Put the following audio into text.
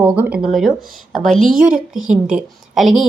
പോകും എന്നുള്ളൊരു വലിയൊരു ഹിൻറ്റ്, അല്ലെങ്കിൽ.